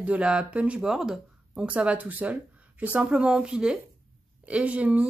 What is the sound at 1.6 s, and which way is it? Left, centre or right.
A woman's voice, centre.